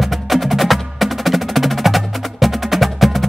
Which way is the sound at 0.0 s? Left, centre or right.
Centre.